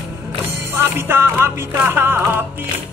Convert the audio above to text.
アピタアピタアピ。